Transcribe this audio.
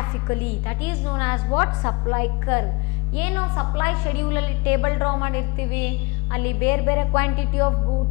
Graphically, that is known as what? Supply curve. ಏನು supply ಶೆಡ್ಯೂಲಲ್ಲಿ table draw ಮಾಡಿರ್ತೀವಿ, ಅಲ್ಲಿ ಬೇರೆ ಬೇರೆ quantity of goods.